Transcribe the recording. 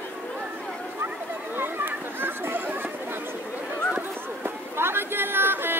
Πάμε, Αγγέλα.